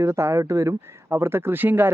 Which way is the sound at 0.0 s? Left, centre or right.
Right.